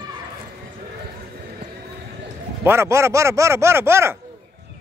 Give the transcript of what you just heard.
Bora, bora, bora, bora, bora, bora!